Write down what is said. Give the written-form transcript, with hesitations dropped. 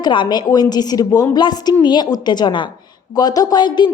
গ্রামে ওএনজিসির bomb blasting নিয়ে উত্তেজনা। গত কয়েকদিন।